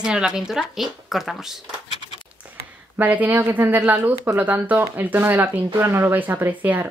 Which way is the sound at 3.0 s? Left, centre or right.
Centre.